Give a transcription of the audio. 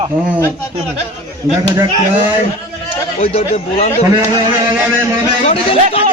দেখা যাক কি হয়। ওই দরজা বোলান। হবে হবে হবে হবে হবে হবে।